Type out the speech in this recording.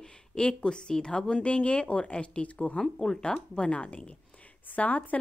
एक को सीधा बुन देंगे और स्टिच को हम उल्टा बना देंगे। 7।